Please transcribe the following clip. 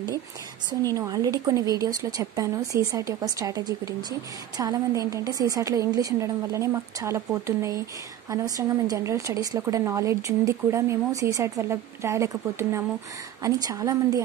So నేను already కొన్ని వీడియోస్లో చెప్పాను సీసాట్ యొక్క స్ట్రాటజీ గురించి. చాలామంది ఏంటంటే సీసాట్లో ఇంగ్లీష్ ఉండడం వల్లనే మాకు చాలా పోతున్నాయి, అనవసరంగా మేము జనరల్ స్టడీస్లో కూడా నాలెడ్జ్ ఉంది కూడా మేము సీసాట్ వల్ల రాయలేకపోతున్నాము అని చాలామంది.